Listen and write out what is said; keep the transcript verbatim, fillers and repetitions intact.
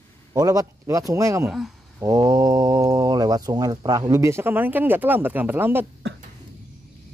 Oh, lewat lewat sungai kamu? Oh, lewat sungai, lewat perahu. Lu biasa kemarin kan nggak terlambat, kenapa terlambat?